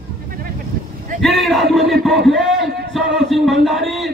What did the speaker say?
Giriraj Mani Pokharel, Saurabh Singh Bhandari.